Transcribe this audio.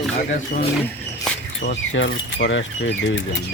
Nageshwari social forestry division.